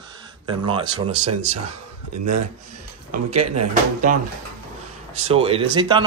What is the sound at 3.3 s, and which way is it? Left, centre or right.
Speech, right.